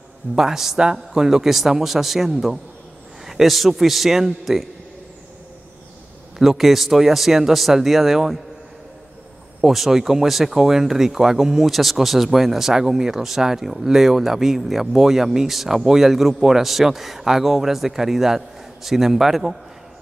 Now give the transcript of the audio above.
Basta con lo que estamos haciendo. Es suficiente lo que estoy haciendo hasta el día de hoy. O soy como ese joven rico, hago muchas cosas buenas, hago mi rosario, leo la Biblia, voy a misa, voy al grupo oración, hago obras de caridad. Sin embargo,